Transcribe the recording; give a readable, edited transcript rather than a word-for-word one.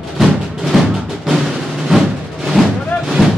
(no speech)